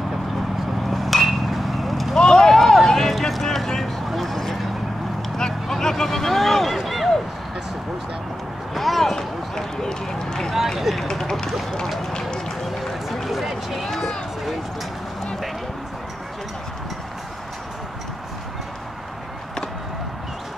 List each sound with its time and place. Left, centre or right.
0.8 s vehicle: centre
2.1 s vehicle: left
2.4 s run: centre
2.9 s a sound: centre
8.7 s a sound: centre
9.1 s run: centre
10.8 s run: centre
11.1 s a sound: centre
12.0 s run: centre
12.6 s run: centre
13.8 s run: centre